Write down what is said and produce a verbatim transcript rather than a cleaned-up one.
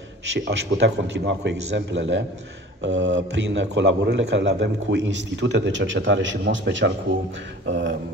Și aș putea continua cu exemplele prin colaborările care le avem cu institute de cercetare și în mod special cu